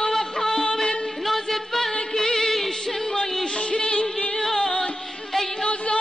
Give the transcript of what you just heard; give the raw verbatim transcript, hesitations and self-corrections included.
و خوابت نازت برکیشن مای شیرین گیان. ای.